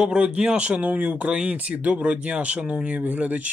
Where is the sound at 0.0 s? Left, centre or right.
Centre.